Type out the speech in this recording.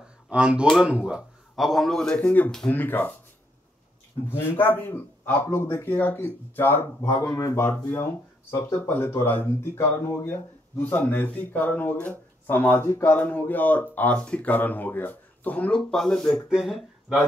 आंदोलन हुआ। अब हम लोग देखेंगे भूमिका। भूमिका भी आप लोग देखिएगा कि चार भागों में बांट दिया हूं। सबसे पहले तो राजनीतिक कारण हो गया, दूसरा नैतिक कारण हो गया, सामाजिक कारण हो गया और आर्थिक कारण हो गया। तो हम लोग पहले देखते हैं।